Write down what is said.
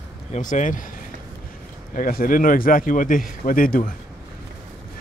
You know what I'm saying? Like I said, they know exactly what they're doing.